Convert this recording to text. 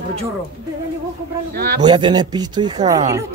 Por churro. Voy a tener pisto, hija.